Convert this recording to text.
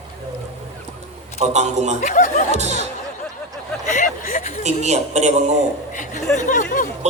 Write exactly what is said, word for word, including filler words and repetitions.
เอาตังค์กูมา ที่เงียบไม่ได้ว่าโง่